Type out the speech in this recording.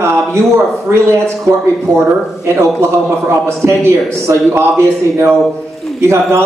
You were a freelance court reporter in Oklahoma for almost 10 years, so you obviously know, you have knowledge.